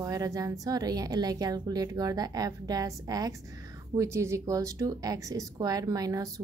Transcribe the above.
भएर जान्छ। र यहाँ यसलाई क्यालकुलेट गर्दा f dash x which is equals to x square minus।